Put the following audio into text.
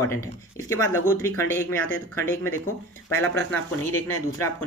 है। इसके बाद लघु उत्तरी खंड 1 में आते हैं, तो खंड 1 में देखो पहला प्रश्न आपको नहीं देखना है, दूसरा आपको।